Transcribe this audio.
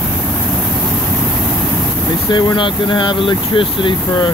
They say we're not going to have electricity for